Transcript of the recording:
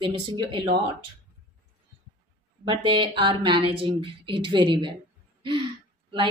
They're missing you a lot, but they are managing it very well. Like.